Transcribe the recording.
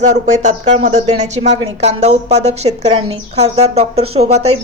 रुपये तात्काळ मदत देण्याची मागणी कांदा उत्पादक शेतकऱ्यांनी खासदार डॉक्टर शोभाताई.